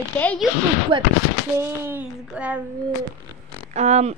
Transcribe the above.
Okay, you can grab it. Please grab it.